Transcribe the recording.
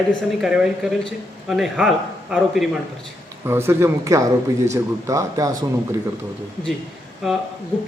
કાયદેસરની કાર્યવાહી કરેલ છે અને હાલ આરોપી રિમાન્ડ પર છે. સર, જે મુખ્ય આરોપી જે છે ગુપ્તા, ત્યાં શું નોકરી કરતો હતો? જી. ગુપ્તા.